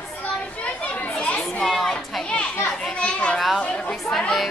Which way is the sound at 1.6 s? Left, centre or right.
Centre.